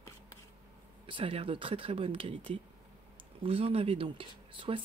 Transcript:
Ça a l'air de très très bonne qualité. Vous en avez donc